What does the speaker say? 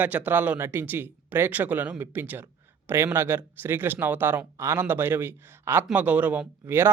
చిత్రాల్లో నటించి ప్రేక్షకులను మెప్పించారు. ప్రేమనగర్, శ్రీకృష్ణ అవతారం, ఆనంద భైరవి, ఆత్మగౌరవం, వీరా.